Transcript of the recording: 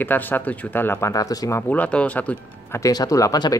Sekitar 1.850.000 atau ada yang 18 sampai.